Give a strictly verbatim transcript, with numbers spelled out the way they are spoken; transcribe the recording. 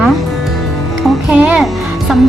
โอเค สำ